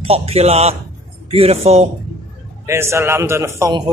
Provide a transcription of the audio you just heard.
Popular, beautiful. There's the London Fenghuang.